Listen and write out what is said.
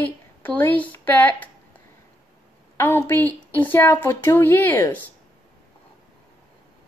Police back. I'll be in jail for 2 years.